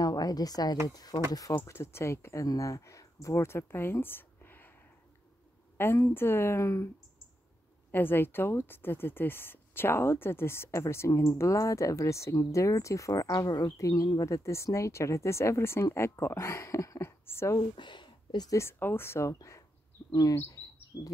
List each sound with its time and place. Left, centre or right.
0.0 s speech: left
1.5 s speech: left
2.4 s speech: left
5.9 s speech: left
7.9 s speech: left
17.7 s a sound: left
18.5 s speech: left
20.1 s speech: left